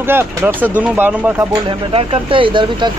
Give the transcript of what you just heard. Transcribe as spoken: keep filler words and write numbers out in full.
फटाफट से दोनों बारह नंबर का बोल्ट यहाँ पे टाइट करते हैं, इधर भी टाइट।